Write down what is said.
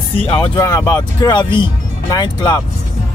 Si Ahodwo Roundabout, Kiravi Night Club.